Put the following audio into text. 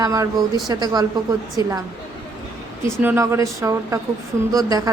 আমার বৌদির সাথে গল্প করছিলাম। কৃষ্ণনগরের শহরটা খুব সুন্দর দেখা।